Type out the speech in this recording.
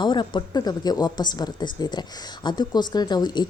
ಪಟ್ಟು ನಮಗೆ ವಾಪಸ್ ಬರುತ್ತೆ ಸ್ನೇಹಿತರೆ. ಅದಕ್ಕೋಸ್ಕರ ನಾವು.